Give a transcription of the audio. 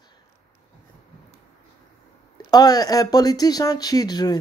Politician children.